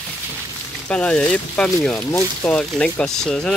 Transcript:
Pab no yog ib pab me nyuam Hmoob tua neev kos xwm xwb.